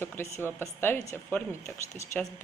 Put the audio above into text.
Все красиво поставить, оформить, так что сейчас